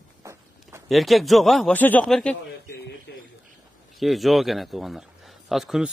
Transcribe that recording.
Эркек жок, а? Вообще жокпу эркек? Эркек жок экен, туугандар. Азыр күн.